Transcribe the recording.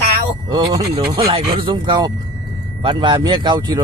ก่า โอ้ มันดูหลายคนซุมเก่า ฝันว่าเมียเก่าขี่ร